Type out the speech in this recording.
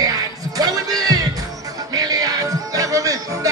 What we need? Millions. Level me.